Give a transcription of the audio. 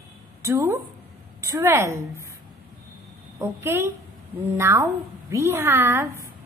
to 12. Okay, now we have